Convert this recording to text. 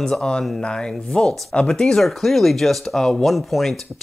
On 9 volts. But these are clearly just 1.2